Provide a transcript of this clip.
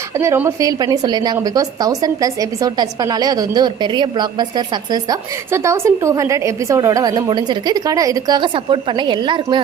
வந்து ரொம்ப ஃபீல் பண்ணி சொல்லியிருந்தாங்க. Because 1000+ episode touch பண்ணாலே அது வந்து ஒரு பெரிய பிளாக் பஸ்டர் சக்ஸஸ் தான். ஸோ 1200 எபிசோடோட வந்து முடிஞ்சிருக்கு. இதுக்காக சப்போர்ட் பண்ண எல்லாருக்குமே.